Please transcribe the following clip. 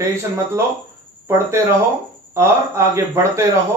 Tension मत लो, पढ़ते रहो और आगे बढ़ते रहो।